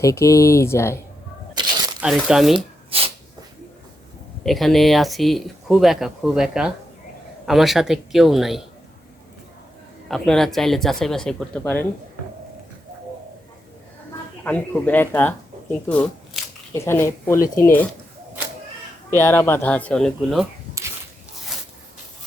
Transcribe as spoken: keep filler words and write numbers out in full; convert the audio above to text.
থেকেই যায়। আর এই তো আমি এখানে আছি, খুব একা, খুব একা, আমার সাথে কেউ নাই। আপনারা চাইলে যাচাই বাছাই করতে পারেন, আমি খুব একা। কিন্তু এখানে পলিথিনে পেয়ারা বাঁধা আছে অনেকগুলো।